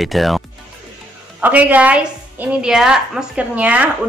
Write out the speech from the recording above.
Oke guys, ini dia maskernya.